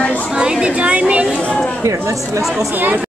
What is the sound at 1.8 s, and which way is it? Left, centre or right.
Speech, right.